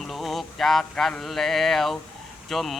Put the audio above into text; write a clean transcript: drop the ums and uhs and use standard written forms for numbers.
ลูกจากกันแล้ว จม